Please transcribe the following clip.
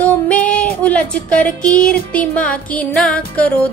में उलझ कर कीर्ति माँ की ना करो।